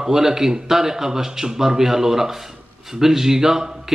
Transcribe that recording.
ولكن الطريقة باش تشبر بها الأوراق في بلجيكا.